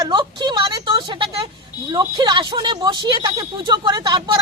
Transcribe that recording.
লক্ষ্মী মানে তো সেটাকে লক্ষ্মীর আসনে বসিয়ে তাকে পুজো করে তারপর।